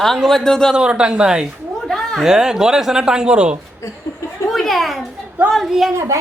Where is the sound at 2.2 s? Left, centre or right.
Centre.